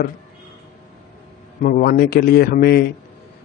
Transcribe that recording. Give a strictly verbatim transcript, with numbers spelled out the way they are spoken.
मंगवाने के लिए हमें।